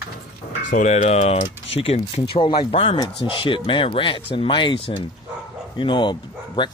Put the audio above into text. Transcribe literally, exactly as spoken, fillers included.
So that uh, she can control like varmints and shit, man. Rats and mice and, you know,